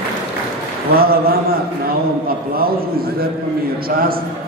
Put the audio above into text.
Hvala vama na ovom aplauzu, izuzetno mi je čast.